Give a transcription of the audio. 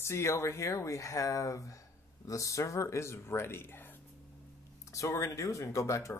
See over here we have the server is ready. So what we're going to do is we're going to go back to our